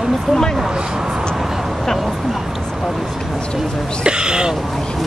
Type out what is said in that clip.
Hold my hand. All these costumes are so